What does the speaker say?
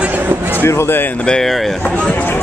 It's a beautiful day in the Bay Area.